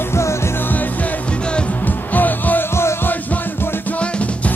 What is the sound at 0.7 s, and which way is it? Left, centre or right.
Music, left.